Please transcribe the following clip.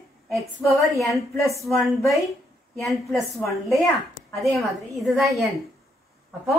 X power n plus 1 by n plus 1 இல்லையா? அதே மாதிரி இதுதான் n. அப்போ.